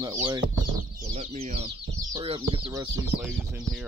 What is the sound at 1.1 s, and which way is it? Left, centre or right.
Speech, right.